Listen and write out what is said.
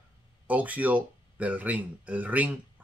Óxido del ring, el ring.